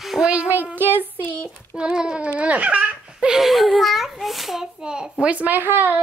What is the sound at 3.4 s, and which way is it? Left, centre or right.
A child's voice, centre.